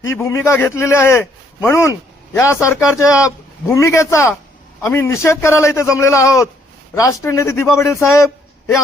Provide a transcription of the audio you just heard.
ही भूमिका घेतलेली आहे. म्हणून या सरकारच्या भूमिकेचा आम्ही निषेध करायला इथे जमलेलो आहोत. राष्ट्रीय नेते दिबा पाटील साहेब हे.